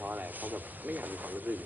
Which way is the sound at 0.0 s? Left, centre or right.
Right.